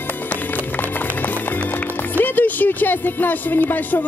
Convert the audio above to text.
Следующий участник нашего небольшого